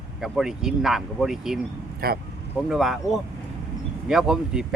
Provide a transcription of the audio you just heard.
ก็บ่ได้กินน้ำก็บ่ได้กิน ครับ ผมเลยว่า โอ้เดี๋ยวผมสิไป